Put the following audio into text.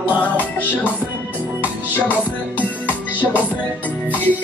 Chez você, chez você, chez você.